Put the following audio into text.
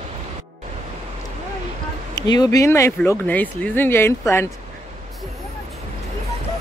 You'll be in my vlog nicely, isn't you in front?